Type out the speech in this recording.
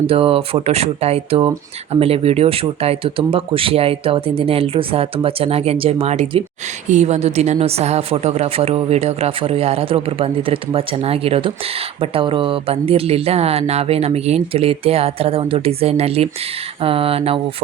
ಒಂದು photo shoot ಆಯಿತು, ಆಮೇಲೆ ವಿಡಿಯೋ ಶೂಟ್ ಆಯಿತು. ತುಂಬ ಖುಷಿ ಆಯಿತು. ಅವತ್ತಿನ ದಿನ ಎಲ್ಲರೂ ಸಹ ತುಂಬ ಚೆನ್ನಾಗಿ ಎಂಜಾಯ್ ಮಾಡಿದ್ವಿ. ಈ ಒಂದು ದಿನವೂ ಸಹ ಫೋಟೋಗ್ರಾಫರು, ವಿಡಿಯೋಗ್ರಾಫರು ಯಾರಾದರೂ ಒಬ್ಬರು ಬಂದಿದ್ದರೆ ತುಂಬ ಚೆನ್ನಾಗಿರೋದು. ಬಟ್ ಅವರು ಬಂದಿರಲಿಲ್ಲ. ನಾವೇ ನಮಗೇನು ತಿಳಿಯುತ್ತೆ ಆ ಥರದ ಒಂದು ಡಿಸೈನಲ್ಲಿ ನಾವು.